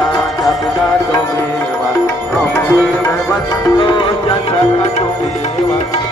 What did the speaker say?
च पिता त्वमेव, त्वमेव बन्धुश्च सखा त्वमेव।